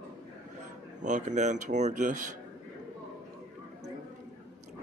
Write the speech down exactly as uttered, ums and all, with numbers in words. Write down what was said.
Walking down towards us.